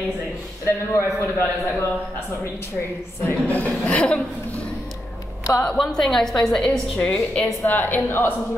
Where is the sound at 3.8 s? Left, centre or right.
Centre.